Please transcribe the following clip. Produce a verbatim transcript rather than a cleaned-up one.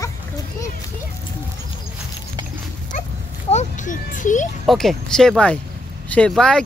Okay, say bye. Say bye.